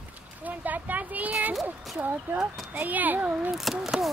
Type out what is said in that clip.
You want that, Diane? Diane. No, it's.